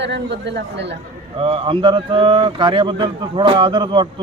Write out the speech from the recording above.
आमदारांबद्दल आपल्याला? आमदाराचं कार्याबद्दल तर थोडा आदरच वाटतो.